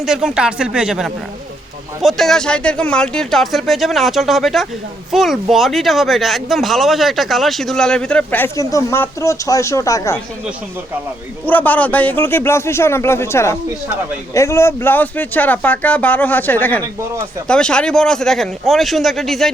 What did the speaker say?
এরকম টার্সেল পেয়ে যাবেন আপনারা। প্রত্যেকটা শাড়িতে এরকম মাল্টি টার্সেল পেয়ে যাবেন। আঁচলটা হবে এটা, ফুল বডিটা হবে এটা, একদম ভালোবাসার একটা কালার সিঁদুর লালের ভিতরে। প্রাইস কিন্তু মাত্র 600 টাকা। খুবই সুন্দর সুন্দর কালার। পুরো 12 হাত ভাই। এগুলো কি ব্লাউজ পিস না ব্লাউজ পিস ছাড়া? পিস ছাড়া ভাই এগুলো। এগুলো ব্লাউজ পিস ছাড়া, পাকা 12 হাত শাড়ি দেখেন। অনেক বড় আছে। তবে শাড়ি বড় আছে, দেখেন অনেক সুন্দর একটা ডিজাইন।